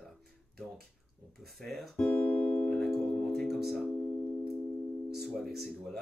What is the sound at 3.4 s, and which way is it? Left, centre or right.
Speech, centre.